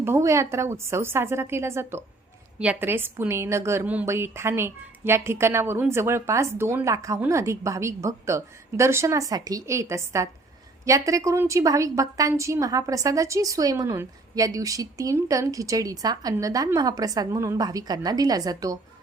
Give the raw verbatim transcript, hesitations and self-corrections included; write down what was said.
भव्य यात्रा उत्सव साजरा केला जातो. यात्रेस पुणे, नगर, मुंबई, ठाणे या ठिकाणावरून जवळपास दोन लाखाहून अधिक भाविक भक्त दर्शनासाठी येत असतात. यात्रेकरूंची, भाविक भक्तांची महाप्रसादाची सोय म्हणून या दिवशी तीन टन खिचडीचा अन्नदान महाप्रसाद म्हणून भाविकांना दिला जातो.